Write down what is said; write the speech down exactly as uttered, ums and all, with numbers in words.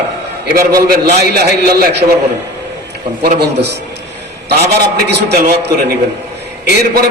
এবার বলবেন লা ইলাহা ইল্লাল্লাহ একশো বার বলেন, এখন পরে বলতেছে। তা আবার আপনি কিছু তেলাওয়াত করে নেবেন। এরপরে।